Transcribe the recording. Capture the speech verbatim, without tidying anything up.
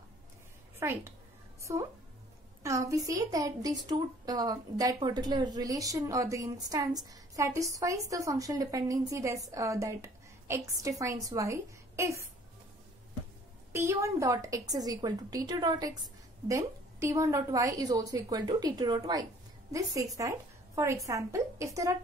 Right. So uh, we say that these two, uh, that particular relation or the instance satisfies the functional dependency that's, uh, that x defines y if T one dot x is equal to T two dot x, then T one dot y is also equal to T two dot y. This says that, for example, if there are